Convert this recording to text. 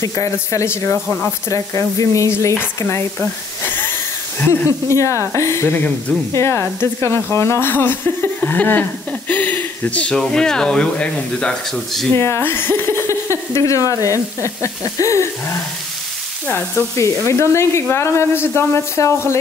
Misschien kan je dat velletje er wel gewoon aftrekken. Hoef je hem niet eens leeg te knijpen. Ja. Wat ben ik aan het doen? Ja, dit kan er gewoon af. Dit is zo, maar het is wel heel eng om dit eigenlijk zo te zien. Ja, doe er maar in. Ja, toppie. Maar dan denk ik, waarom hebben ze het dan met vel geleverd?